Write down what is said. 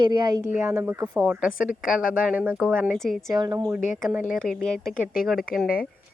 ശരിയായില്ല, നമുക്ക് ഫോട്ടോസ് എടുക്കാനുള്ളതാണ് എന്നൊക്കെ പറഞ്ഞ് ചേച്ചി അവളുടെ മുടിയൊക്കെ നല്ല റെഡിയായിട്ട് കെട്ടി കൊടുക്കണ്ടേ.